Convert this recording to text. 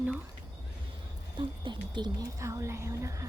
เนาะ ต้องแต่งกิ่งให้เขาแล้วนะคะ